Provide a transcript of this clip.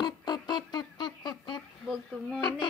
বলতো মনে।